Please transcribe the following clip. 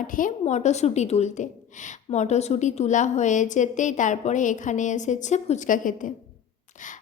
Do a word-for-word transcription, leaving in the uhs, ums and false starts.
মাঠে মটরশুঁটি তুলতে। মটরশুঁটি তোলা হয়ে যেতেই তারপরে এখানে এসেছে ফুচকা খেতে।